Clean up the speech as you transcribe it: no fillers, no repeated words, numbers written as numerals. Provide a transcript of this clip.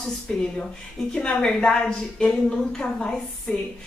Espelho e que na verdade ele nunca vai ser.